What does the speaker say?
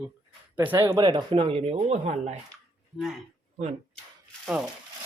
ไปไสก็บ่ได้ดอกพี่น้องอยู่นี่โอ้ยฮ้อนหลาย น่ะ ฮ้อนอ้าว